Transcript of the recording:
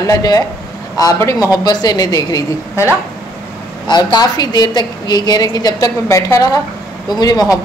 जो है बड़ी मोहब्बत से इन्हें देख रही थी, है ना। और काफ़ी देर तक ये कह रहे हैं कि जब तक मैं बैठा रहा तो मुझे मोहब्बत।